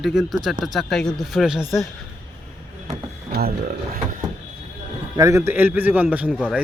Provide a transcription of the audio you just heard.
এটি কিন্তু চারটা চাক্কাই কিন্তু ফ্রেশ আছে। আর গাড়ি কিন্তু এলপিজি কনভার্সন করা।